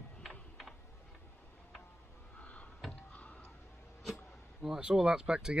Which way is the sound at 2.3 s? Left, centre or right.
Left.